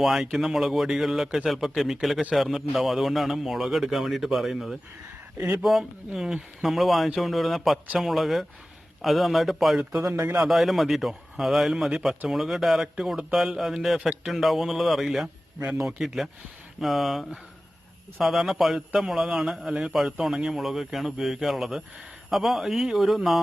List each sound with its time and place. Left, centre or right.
0.0 s a man's voice: centre